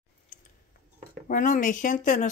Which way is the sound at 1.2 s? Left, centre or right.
Left.